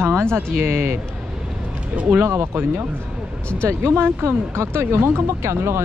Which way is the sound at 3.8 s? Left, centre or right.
Right.